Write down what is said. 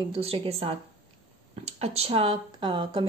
एक दूसरे के साथ अच्छा।